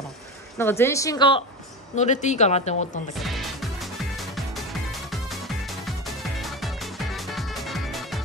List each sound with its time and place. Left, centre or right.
0.6 s a woman's voice: centre; by 2.9 s left
3.2 s music: centre